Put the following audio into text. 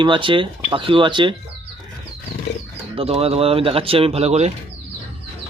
ডিম আছে, পাখিও আছে। তো তোমাদের আমি দেখাচ্ছি আমি ভালো করে।